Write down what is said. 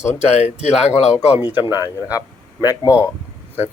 สนใจที่ร้านของเราก็มีจำหน่ายนะครับแม็กหม้อไฟ